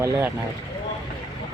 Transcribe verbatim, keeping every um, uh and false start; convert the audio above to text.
วันแรกนะครับ